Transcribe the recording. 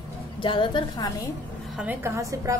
ज़्यादातर खाने हमें कहाँ से प्राप्त